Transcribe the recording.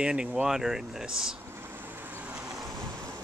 Standing water in this.